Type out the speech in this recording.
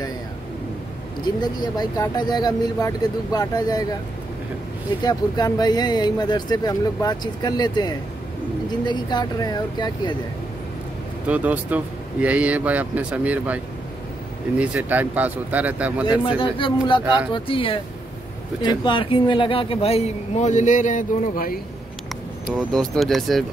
यहाँ जिंदगी है भाई, काटा जाएगा, मिल बांट के दुख बांटा जाएगा। ये क्या फुरकान भाई हैं, यही मदरसे पे हम लोग बातचीत कर लेते हैं, जिंदगी काट रहे हैं और क्या किया जाए। तो दोस्तों यही है भाई अपने समीर भाई, इन्हीं से टाइम पास होता रहता है मदरसे में मुलाकात होती है। तो एक पार्किंग में लगा के भाई मौज ले रहे हैं दोनों भाई। तो दोस्तों जैसे।